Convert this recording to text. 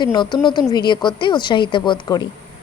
নতুন নতুন ভিডিও করতে উৎসাহিত বোধ করি।